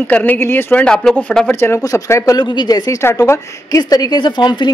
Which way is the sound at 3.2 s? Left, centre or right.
Left.